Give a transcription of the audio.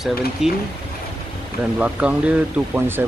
17 dan belakang dia 2.7.